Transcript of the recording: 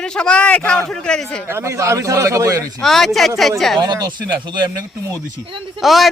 সবাই খাওয়া শুরু করে দিছে। আমি ছাড়া সবাই। আচ্ছা আচ্ছা আচ্ছা। দোষী না, শুধু এমনি একটু মুখ দিছি। ও।